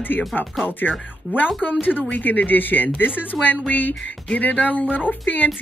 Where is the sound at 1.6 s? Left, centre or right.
Left.